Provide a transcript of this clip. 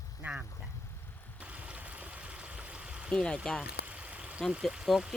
น้ำจ้ะ นี่แหละจ้ะ น้ำตก